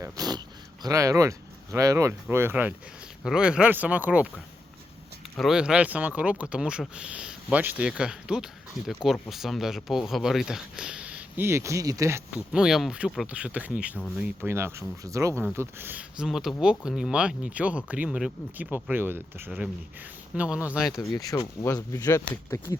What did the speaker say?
Пф, грає роль, Рой Граль. Рой Граль сама коробка. Рой Граль сама коробка, тому що бачите, яка тут іде корпус сам даже по габаритах. І який іде тут. Ну, я мовчу про те, що технічно воно і по-інакшому що зроблено. Тут з мотоблоку нема нічого, крім типу приводу, те що ремні. Ну, воно, знаєте, якщо у вас бюджет такий,